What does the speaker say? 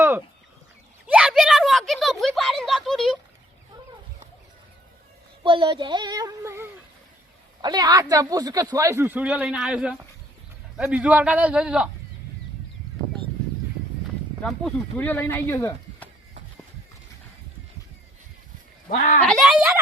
યાર, પેલા રોકી તો ભૂઈ પાડીને જતું રહ્યું. બોલો જય અંબે. અલે, આ ચંપુ શું કે છોય સુસુડીઓ લઈને આવ્યો છે? એ બીજું હરકા તો જોઈ જો, ચંપુ સુસુડીઓ લઈને આવી ગયો છે. બસ. અલે યાર.